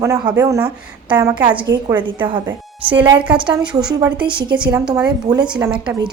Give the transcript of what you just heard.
হবেও না, তাই আমাকে আজকেই করে দিতে হবে। সেলাইয়ের কাজটা আমি শ্বশুর বাড়িতেই শিখেছিলাম, তোমাদের বলেছিলাম একটা ভিডিও।